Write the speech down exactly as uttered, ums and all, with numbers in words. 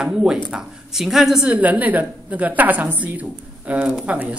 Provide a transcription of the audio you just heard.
尾巴。请看，这是人类的那个大肠示意图。呃，换个颜色。